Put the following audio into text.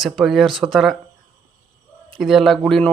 ಬಗೆಹರಿಸ್ಕೊತಾರ. ಇದೆಲ್ಲ ಗುಡಿ.